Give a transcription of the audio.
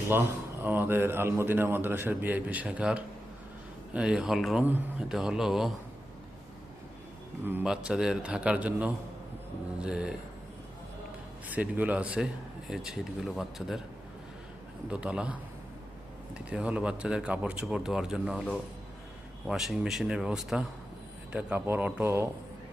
আমাদের আলমদিনা মাদ্রাসার ভিআইপি শাখার এই হলরুম। এটা হলো বাচ্চাদের থাকার জন্য যে সিটগুলো আছে, এই সিটগুলো বাচ্চাদের দোতলা। দ্বিতীয় হলো বাচ্চাদের কাপড় চোপড় ধোয়ার জন্য হলো ওয়াশিং মেশিনের ব্যবস্থা। এটা কাপড় অটো।